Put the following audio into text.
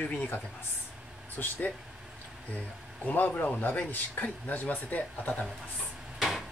火にかけます。そして、ごま油を鍋にしっかりなじませて温めます。